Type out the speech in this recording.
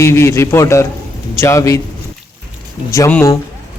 TV reporter Javeed, Jammu.